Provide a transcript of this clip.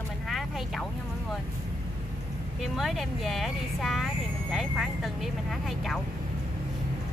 Mình hãy thay chậu nha mọi người. Khi mới đem về đi xa thì mình để khoảng tuần đi mình hãy thay chậu.